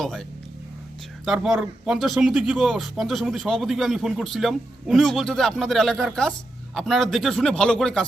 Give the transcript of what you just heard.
হয়। তারপর পঞ্চায়েত সমিতি সভাপতিকে আমি ফোন করছিলাম, উনিও বলছে যে আপনাদের এলাকার কাজ, আপনারা দেখে শুনে ভালো করে কাজ।